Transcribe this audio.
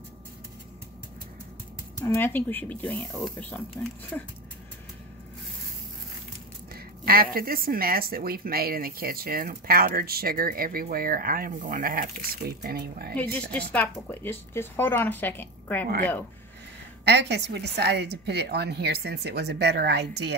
I mean, I think we should be doing it over something. After this mess that we've made in the kitchen, powdered sugar everywhere, I am going to have to sweep anyway. Here, just stop real quick. Just hold on a second. Grab and go. Okay, so we decided to put it on here since it was a better idea.